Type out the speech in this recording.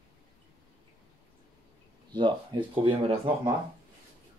So, jetzt probieren wir das nochmal.